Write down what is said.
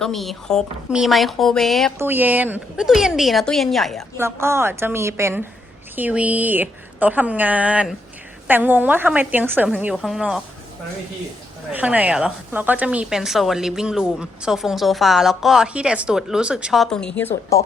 ก็มีครบ มีไมโครเวฟ ตู้เย็นเฮ้ยตู้เย็นดีนะ ตู้เย็นใหญ่อะแล้วก็จะมีเป็นทีวีโต๊ะทำงาน แต่งงว่าทำไมเตียงเสริมถึงอยู่ข้างนอก มันไม่มีที่ ข้างในอะเหรอ แล้วก็จะมีเป็นโซน living room โซฟงโซฟา แล้วก็ที่เด็ดสุดรู้สึกชอบตรงนี้ที่สุดโต๊ะ